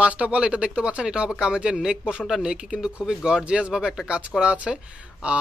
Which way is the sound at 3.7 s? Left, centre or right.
Centre.